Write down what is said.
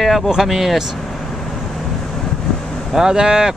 أبو خميس. هذا.